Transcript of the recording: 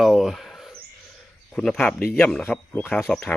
เรา คุณภาพดีเยี่ยมนะครับ ลูกค้าสอบถาม